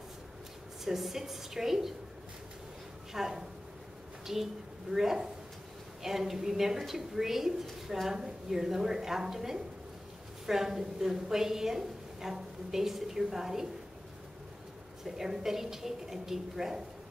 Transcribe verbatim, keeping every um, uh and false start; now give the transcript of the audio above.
So sit straight, have deep breath, and remember to breathe from your lower abdomen, from the Huiyin at the base of your body. So everybody take a deep breath.